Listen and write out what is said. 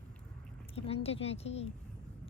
이렇게 만져줘야지.